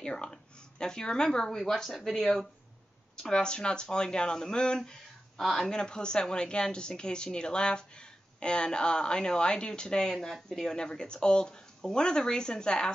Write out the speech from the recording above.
You're on. Now, if you remember, we watched that video of astronauts falling down on the moon. I'm going to post that one again just in case you need a laugh. And I know I do today, and that video never gets old. But one of the reasons that